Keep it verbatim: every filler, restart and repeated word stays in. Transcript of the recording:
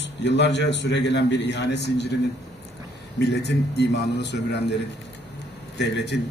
Yıllarca süregelen bir ihanet zincirinin, milletin imanını sömürenlerin, devletin